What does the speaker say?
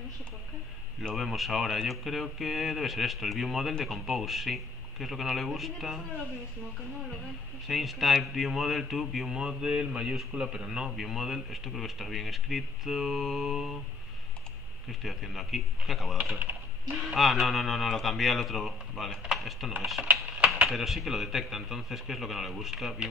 No sé por qué. Lo vemos ahora. Yo creo que debe ser esto, el view model de Compose, sí. ¿Qué es lo que no le gusta? Lo mismo, que no lo ve. Change type view model to view model mayúscula, pero no, view model. Esto creo que está bien escrito. ¿Qué estoy haciendo aquí? ¿Qué acabo de hacer? Ah, no, no, no, no, lo cambié al otro. Vale, esto no es. Pero sí que lo detecta, entonces, ¿qué es lo que no le gusta? View.